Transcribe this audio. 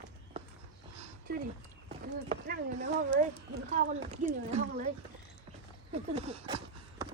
เชื่อดิ นั่งอยู่ในห้องเลยกินข้าวก็กินอยู่ในห้องเลย